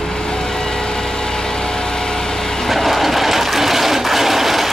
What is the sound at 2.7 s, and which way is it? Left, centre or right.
Train, centre.